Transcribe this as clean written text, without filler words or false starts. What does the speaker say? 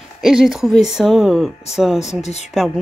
Et j'ai trouvé ça, ça sentait super bon.